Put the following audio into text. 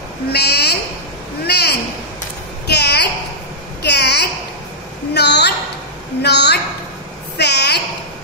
Man, man. Cat, cat. Not, not. Fat.